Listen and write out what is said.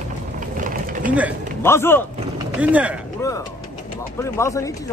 있네. 맛은? 있네. 그래. 막걸리 맛은 있지.